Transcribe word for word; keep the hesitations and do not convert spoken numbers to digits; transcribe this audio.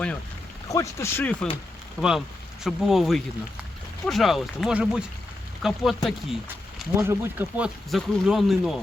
Понял? Хочете шифенг вам, щоб було вигідно. Пожалуйста, може бути капот такий, може бути капот закруглений, но.